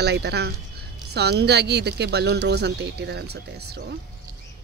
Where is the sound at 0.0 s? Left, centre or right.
Right.